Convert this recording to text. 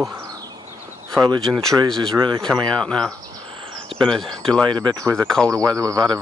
Foliage in the trees is really coming out now. It's been delayed a bit with the colder weather we've had of